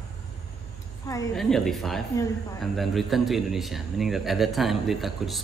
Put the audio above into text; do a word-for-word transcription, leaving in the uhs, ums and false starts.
Five. Uh, nearly five. Nearly five. And then returned to Indonesia, meaning that at that time Lita could.